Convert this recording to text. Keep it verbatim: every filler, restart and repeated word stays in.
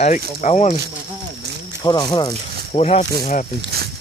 I, I want. Hold on, hold on. What happened? What happened?